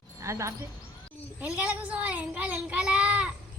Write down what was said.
అది బాబు. వెనకాల కూర్చోవాలి, వెనకాల వెనకాల.